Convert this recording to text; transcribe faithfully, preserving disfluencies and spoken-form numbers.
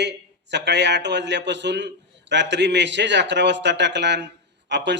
सकाळी आठ वाजल्यापासून रात्री मेसेज अकरा वाजता टाकला. आपण.